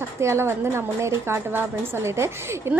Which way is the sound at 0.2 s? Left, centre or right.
Right.